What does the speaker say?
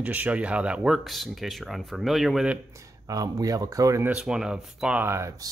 Just show you how that works in case you're unfamiliar with it. We have a code in this one of 5,